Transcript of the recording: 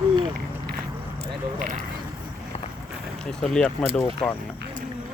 นี่เขาเรียกมาดูก่อนนะ